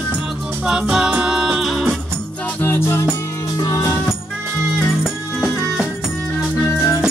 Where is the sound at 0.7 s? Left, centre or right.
Centre.